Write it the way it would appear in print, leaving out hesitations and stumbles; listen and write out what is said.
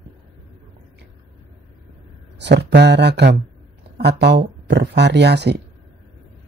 Serba ragam atau bervariasi.